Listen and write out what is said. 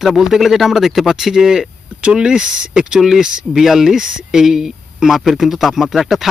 বলতে গেলে যেটা আমরা দেখতে পাচ্ছি যে 40, 41, 42 এই মাপের কিন্তু তাপমাত্রা একটা।